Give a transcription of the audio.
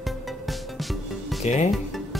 Oke.